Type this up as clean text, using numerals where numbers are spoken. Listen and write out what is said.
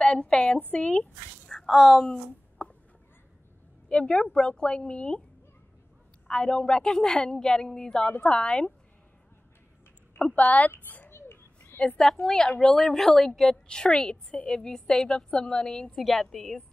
And fancy. If you're broke like me, I don't recommend getting these all the time. But it's definitely a really, really good treat if you saved up some money to get these.